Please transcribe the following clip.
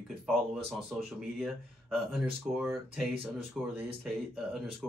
You could follow us on social media, underscore taste underscore this taste underscore.